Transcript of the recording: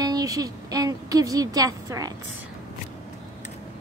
And gives you death threats.